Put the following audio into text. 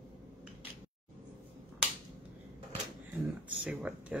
And let's see what this.